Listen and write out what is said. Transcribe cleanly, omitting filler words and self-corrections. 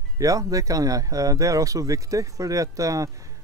Ja, det kan jeg. Det er også viktig, fordi at.